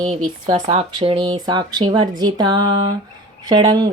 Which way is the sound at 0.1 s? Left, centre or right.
Right.